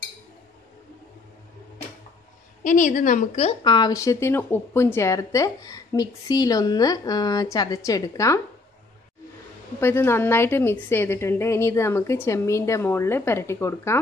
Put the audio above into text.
ഇനി ഇത് നമുക്ക് ആവശ്യത്തിന് ഉപ്പും ചേർത്ത് മിക്സിയിലൊന്ന് ചതച്ചെടുക്കാം. അപ്പോൾ ഇത് നന്നായിട്ട് മിക്സ് ചെയ്തിട്ടുണ്ട്. ഇനി ഇത് നമുക്ക് ചെമ്മീന്റെ മുകളിൽ പുരട്ടി കൊടുക്കാം.